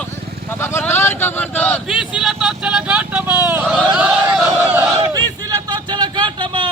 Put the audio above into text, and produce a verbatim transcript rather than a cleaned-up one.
ఖబర్దార్, ఖబర్దార్. బీసీలతో చెలగాటము, బీసీలతో చెలగాటము.